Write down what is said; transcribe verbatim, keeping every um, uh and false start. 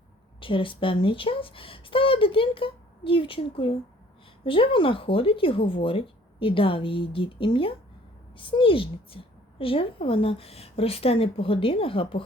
Через певний час стала дитинка дівчинкою. Вже вона ходить і говорить, і дав їй дід ім'я Сніжниця. Живе вона, росте не по годинах, а по